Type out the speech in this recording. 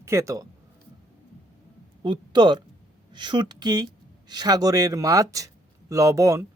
খেত? উত্তর, শুটকি, সাগরের মাছ, লবণ।